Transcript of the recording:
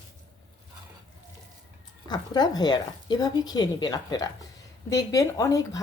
আপুরা ভাইয়ারা এভাবেই খেয়ে নেবেন আপনারা, দেখবেন অনেক।